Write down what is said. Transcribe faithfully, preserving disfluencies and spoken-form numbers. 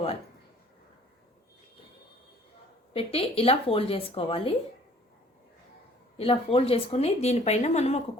పెట్టి ఇలా ఫోల్డ్ చేసుకోవాలి. ఇలా ఫోల్డ్ చేసుకుని దీనిపైన మనం ఒక